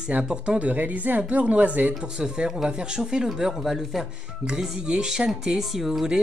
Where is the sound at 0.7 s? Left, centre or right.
Right.